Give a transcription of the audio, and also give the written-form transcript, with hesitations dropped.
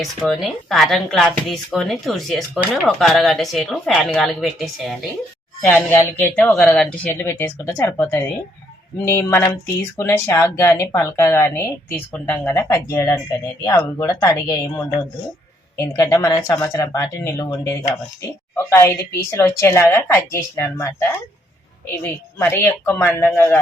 వేసుకొని cotton cloth తీసుకొని తుడిచేసుకొని ఒక అరగంట సేపు ఫ్యాన్ గాలికి పెట్టేసేయాలి. ఫ్యాన్ గాలికి అయితే ఒక అరగంట సేపు పెట్టేసుకుంటే సరిపోతుంది. మనం తీసుకున్న షాక్ కానీ పలక కానీ తీసుకుంటాం కదా కట్ చేయడానికి అనేది, అవి కూడా తడిగా ఏమి ఉండొద్దు. ఎందుకంటే మనం సంవత్సరం పాటు నిలువ ఉండేది కాబట్టి. ఒక 5 పీసులు వచ్చేలాగా కట్ చేసిన అనమాట. ఇవి మరీ ఎక్కువ మందంగా.